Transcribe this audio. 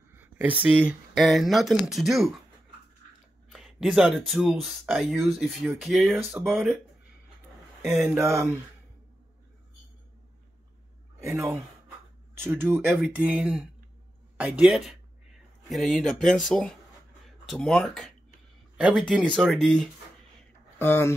You see, and nothing to do. These are the tools I use if you're curious about it. And you know, to do everything I did. You know, you need a pencil to mark. Everything is already.